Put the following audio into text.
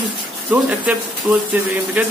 Don't accept towards them because.